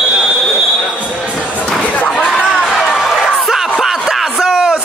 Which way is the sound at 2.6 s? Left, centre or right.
Centre.